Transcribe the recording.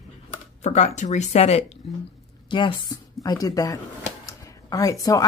Forgot to reset it. Yes, I did that. All right, so